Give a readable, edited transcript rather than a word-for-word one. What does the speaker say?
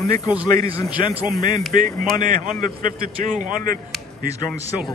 Nickels, ladies and gentlemen, big money, 150, 200. He's going to silver.